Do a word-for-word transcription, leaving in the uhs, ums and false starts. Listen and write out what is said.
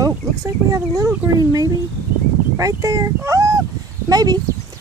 Oh, looks like we have a little green maybe. Right there. Oh, maybe.